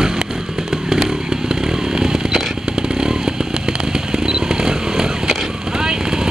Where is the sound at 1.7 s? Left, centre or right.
Centre.